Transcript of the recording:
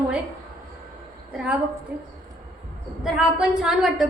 तर हा बघते, तर हा पण छान वाटतो.